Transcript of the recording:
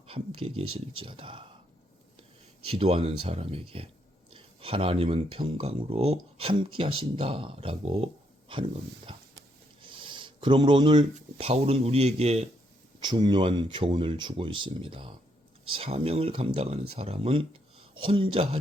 함께 계실지어다. 기도하는 사람에게 하나님은 평강으로 함께 하신다라고 하는 겁니다. 그러므로 오늘 바울은 우리에게 중요한 교훈을 주고 있습니다. 사명을 감당하는 사람은 혼자